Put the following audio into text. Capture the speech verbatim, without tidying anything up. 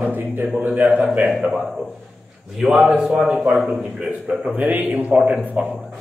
তিনটে বলে দেওয়া থাকবে, একটা বার করবে। V one S one equal to V two S two, একটা very important formula.